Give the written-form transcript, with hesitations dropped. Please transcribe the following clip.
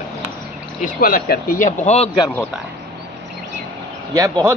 इसको अलग करके, यह बहुत गर्म होता है, यह बहुत।